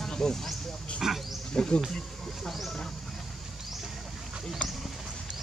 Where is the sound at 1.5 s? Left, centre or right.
Left.